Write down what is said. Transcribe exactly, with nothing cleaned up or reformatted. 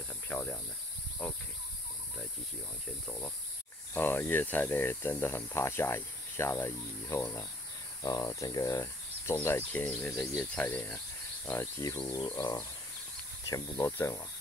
很漂亮的。OK，我们再继续往前走喽。呃，叶菜类真的很怕下雨，下了雨以后呢，呃，整个种在田里面的叶菜类呢，呃，几乎呃全部都阵亡。